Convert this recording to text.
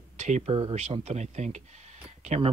taper or something, I think. Can't remember.